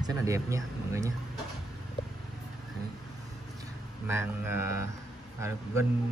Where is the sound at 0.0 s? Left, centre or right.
Centre.